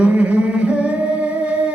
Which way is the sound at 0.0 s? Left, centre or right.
Right.